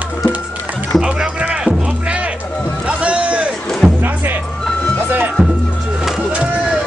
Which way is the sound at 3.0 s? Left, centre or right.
Right.